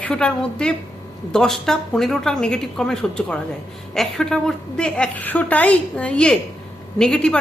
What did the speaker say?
100টার মধ্যে 10টা 15টা negative comment সহ্য করা যায়, 100টার মধ্যে 100টাই নেগেটিভ।